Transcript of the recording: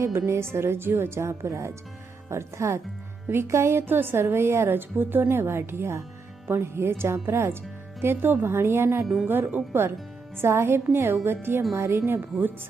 સાહેબને સરજ્યો ચાંપરાજ. અર્થાત વિકાએ તો સરવૈયા રજપૂતોને વાઢ્યા, પણ હે ચાંપરાજ, તે તો ભાણિયાના ડુંગર ઉપર સાહેબને અવગત્યે મારીને ભૂત.